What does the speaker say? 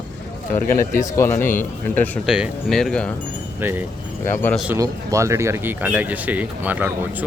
ఎవరికైనా తీసుకోవాలని ఇంట్రెస్ట్ ఉంటే నేరుగా మరి వ్యాపారస్తులు బాలరెడ్డి గారికి కాంటాక్ట్ చేసి మాట్లాడుకోవచ్చు.